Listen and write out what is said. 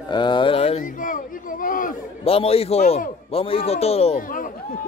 A ver, a ver. Vamos, hijo. Vamos, hijo toro.